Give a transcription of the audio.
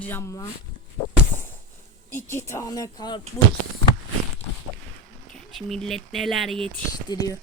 Lan. İki tane karpuz. Gerçi millet neler yetiştiriyor.